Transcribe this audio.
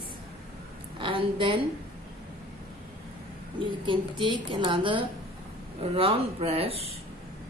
And then you can take another round brush.